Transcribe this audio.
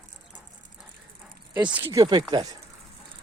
Eski köpekler.